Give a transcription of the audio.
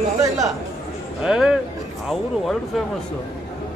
ಇಲ್ಲ. ಅವರು world famous.